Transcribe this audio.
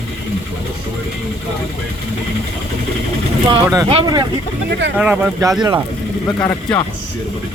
ജാതിയിലടാ, ഇവിടെ കറക്റ്റാ.